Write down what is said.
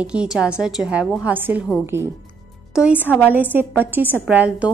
की इजाज़त जो है वो हासिल होगी। तो इस हवाले से 25 अप्रैल दो।